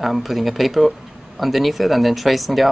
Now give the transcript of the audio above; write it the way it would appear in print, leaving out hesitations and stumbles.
I'm putting a paper underneath it and then tracing out.